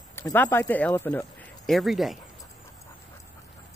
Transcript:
If I bite that elephant up every day,